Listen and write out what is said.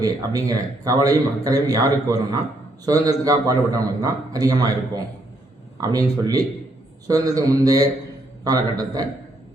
அப்படிங்கிற கவலையும் அக்கறையும் யாருக்கு வரும்னா சுதந்திரத்துக்காக பாடுபட்டவங்களுக்கு தான் அதிகமாக இருக்கும் அப்படின்னு சொல்லி சுதந்திரத்துக்கு முந்தைய காலகட்டத்தை.